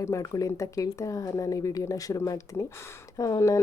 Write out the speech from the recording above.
ಮಾಡ್ಕೊಳ್ಳಿ ಅಂತ ಕೇಳ್ತಾ ನಾನು ಈ ವಿಡಿಯೋನ ಶುರು ಮಾಡ್ತೀನಿ. ನಾನು.